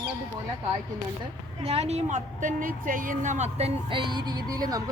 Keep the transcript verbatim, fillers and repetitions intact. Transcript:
പോലെ കായ്ക്കുന്നുണ്ട്. ഞാൻ ഈ മത്തന് ചെയ്യുന്ന മത്തൻ ഈ രീതിയിൽ നമുക്ക്.